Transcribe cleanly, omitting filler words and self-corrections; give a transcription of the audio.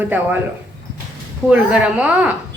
બતાવો, હાલો. ફૂલ ગરમ હો.